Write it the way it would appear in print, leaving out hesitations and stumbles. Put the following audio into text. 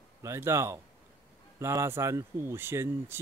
来到拉拉山护仙。